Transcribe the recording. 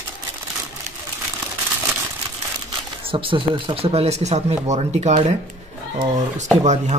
सबसे पहले इसके साथ में एक वारंटी कार्ड है और उसके बाद यहाँ।